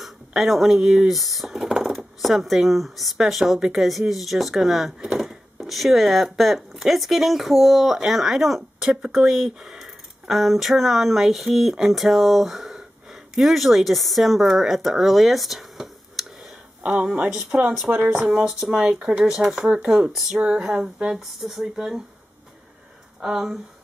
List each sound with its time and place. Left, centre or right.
0.0 s speech: centre
16.8 s speech: centre
17.6 s speech: right
18.1 s speech: centre
18.9 s speech: right
19.2 s speech: centre
23.2 s speech: centre